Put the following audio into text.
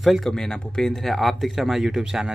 Welcome, मेरा नाम भूपेंद्र है, आप देख रहे हैं हमारा यूट्यूब चैनल।